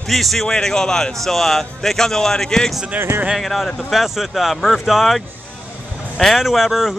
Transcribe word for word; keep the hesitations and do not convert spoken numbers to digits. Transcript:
P C way to go about it. So uh, they come to a lot of gigs, and they're here hanging out at the fest with uh, Murph Dog and Weber.